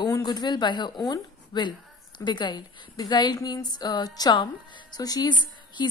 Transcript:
Own goodwill, by her own will. Beguiled. Beguiled means charmed. So he's